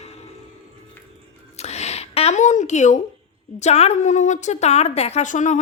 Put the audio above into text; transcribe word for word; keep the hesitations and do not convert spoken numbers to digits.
এমন কেউ যার মনে হচ্ছে তার দেখাশোনা।